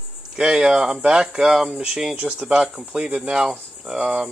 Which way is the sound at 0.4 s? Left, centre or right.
Right.